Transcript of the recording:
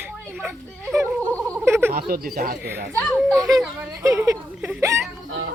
হাসর দিছে, হাসর। যাও।